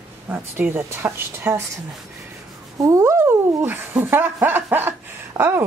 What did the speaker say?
Let's do the touch test. And woo! Oh.